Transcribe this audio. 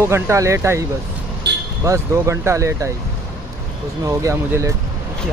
2 घंटा लेट आई बस 2 घंटा लेट आई, उसमें हो गया मुझे लेट।